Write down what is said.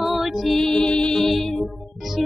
尽。